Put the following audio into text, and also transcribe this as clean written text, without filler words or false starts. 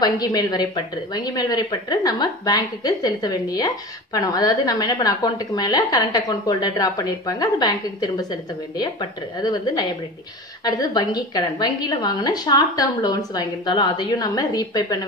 வங்கி மேல்வரை பற்று. வங்கி மேல்வரை பற்று நம்ம பேங்க்குக்கு செலுத்த வேண்டிய பணம். அதாவது நம்ம என்ன பண்ண, அக்கௌண்ட்டுக்கு மேலே current account holder draw பண்ணியிருப்பாங்க, அது பேங்க்குக்கு திரும்ப செலுத்த வேண்டிய பற்று, அது வந்து லயபிலிட்டி. அடுத்தது வங்கி கடன். வங்கியில வாங்கின short term loans வாங்கியிருந்தாலும் அதையும் நம்ம ரீபே பண்ண.